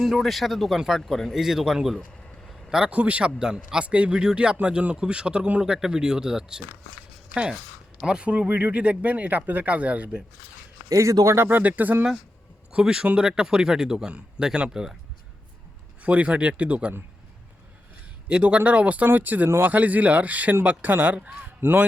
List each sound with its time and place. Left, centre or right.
0.0 s speech: centre
2.5 s vehicle: centre
2.9 s speech: right
8.0 s speech: centre
10.8 s a man's voice: right
11.4 s speech: right
12.7 s speech: centre
16.0 s speech: right
18.3 s speech: centre; by 21.8 s right